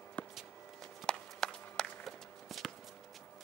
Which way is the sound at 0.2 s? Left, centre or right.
Centre.